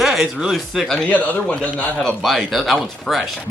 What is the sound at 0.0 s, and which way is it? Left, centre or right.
Speech, centre.